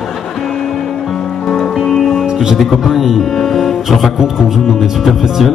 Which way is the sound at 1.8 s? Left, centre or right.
Centre.